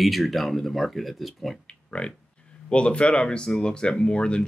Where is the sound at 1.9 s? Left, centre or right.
Left.